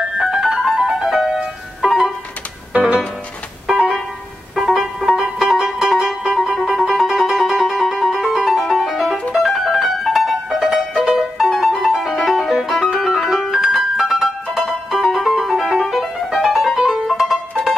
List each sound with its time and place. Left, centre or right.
0.2 s music: centre
2.7 s music: right
3.6 s music: centre